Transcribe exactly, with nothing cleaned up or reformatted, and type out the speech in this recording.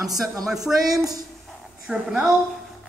I'm setting on my frames, shrimping out.